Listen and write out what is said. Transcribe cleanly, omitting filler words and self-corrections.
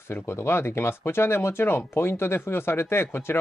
することができます。こちらね、もちろんポイントで付与されて、こちら